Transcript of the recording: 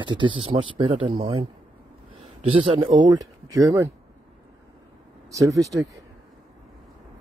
This is much better than mine. This is an old German selfie stick.